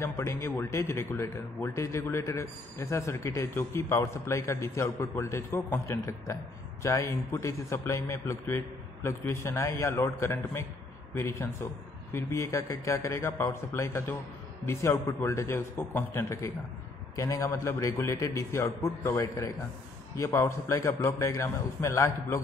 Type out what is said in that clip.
हम पढ़ेंगे voltage regulator. Voltage regulator ऐसा सर्किट है जो कि पावर सप्लाई का DC output voltage को कांस्टेंट रखता है, चाहे input AC supply में फ्लक्चुएशन आए या लोड करंट में वेरिएशन हो, फिर भी ये क्या क्या करेगा, पावर सप्लाई का जो DC output voltage है उसको कांस्टेंट रखेगा। कहने का मतलब regulated DC output provide करेगा। ये पावर सप्लाई का ब्लॉक डायग्राम है, उसमें लास्ट ब्लॉक।